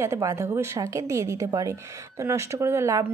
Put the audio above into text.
যাতে বাঁধাকপির শাকে দিয়ে দিতে পারে। তো নষ্ট করে তো লাভ।